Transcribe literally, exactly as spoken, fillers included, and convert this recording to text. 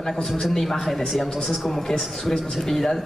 La construcción de imágenes, y entonces como que es su responsabilidad.